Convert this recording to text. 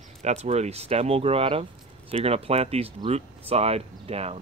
That's where the stem will grow out of. So you're going to plant these root side down.